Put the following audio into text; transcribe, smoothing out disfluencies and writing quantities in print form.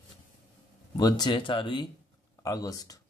বলছে 4ই আগস্ট।